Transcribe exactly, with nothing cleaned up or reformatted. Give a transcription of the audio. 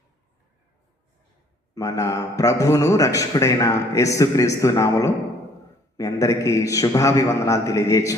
మన ప్రభువును రక్షకుడైన యేసుక్రీస్తు నామములో మీ అందరికీ శుభాభివందనాలు తెలియజేయచ్చు.